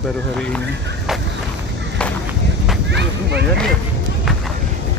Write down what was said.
Baru hari ini. Bayar ya?